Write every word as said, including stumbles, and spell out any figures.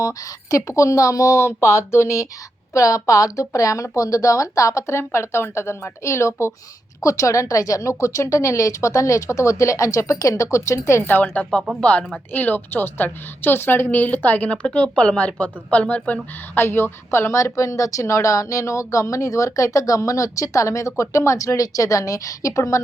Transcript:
తిప్పుకుందాము పార్థుని, పార్థు ప్రేమను పొందుదామని తాపత్రయం పడుతూ ఉంటుంది అనమాట. ఈలోపు కూర్చోవడానికి ట్రై చేయాలి. నువ్వు కూర్చుంటే నేను లేచిపోతాను, లేచిపోతే వద్దులే అని చెప్పి కింద కూర్చుని తింటూ ఉంటుంది పాపం భానుమతి. ఈ లోపు చూస్తాడు. చూసినాడికి నీళ్లు తాగినప్పటికి పొలమారిపోతుంది. పొలమారిపోయిన అయ్యో పొలమారిపోయిందా చిన్నోడా, నేను గమ్ముని ఇదివరకు అయితే గమ్మున వచ్చి తల మీద కొట్టి మంచినీళ్ళు ఇచ్చేదాన్ని, ఇప్పుడు మరి.